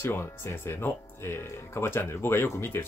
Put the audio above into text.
シオン先生の、カバチャンネル、僕がよく見てる。